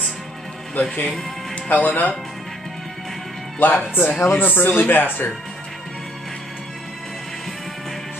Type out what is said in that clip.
The king. Helena. Lavitz. The Helena you silly bastard.